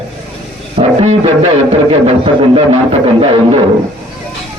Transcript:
ಅತಿ ದೊಡ್ಡ ಎತ್ತರಕ್ಕೆ ಬರ್ತಕ್ಕಂಥ ಮಾಡ್ತಕ್ಕಂಥ ಒಂದು.